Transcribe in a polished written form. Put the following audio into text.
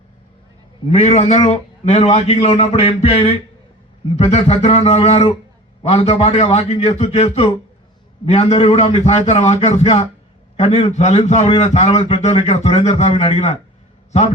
మీరు అందరూ నేను వాకింగ్ లో ఉన్నప్పుడు ఎంపీ అయిన పెద్ద సత్యనారాయణరావు గారు వాళ్ళతో పాటుగా వాకింగ్ చేస్తూ చేస్తూ మీ అందరూ కూడా మీ సహాయతర వాకర్స్ గా, కానీ నేను సలీం సాబ్ చాలా మంది పెద్దోళ్ళు ఇక్కడ సురేందర్ సాబ్ని అడిగిన, సాబ్.